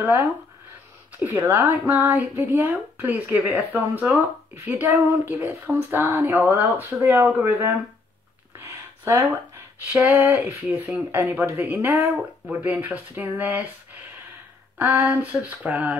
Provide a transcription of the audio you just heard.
Below. If you like my video, please give it a thumbs up. If you don't, give it a thumbs down. It all helps for the algorithm. So, share if you think anybody that you know would be interested in this, and subscribe.